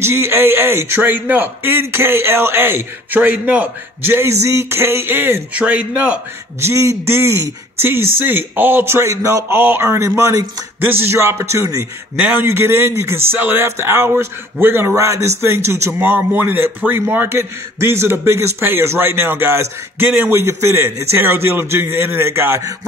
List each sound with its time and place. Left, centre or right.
0.0 s speech: right
4.1 s speech: right
5.6 s a man's voice: centre
6.6 s speech: right
10.8 s speech: right
12.2 s speech: centre
12.4 s speech: right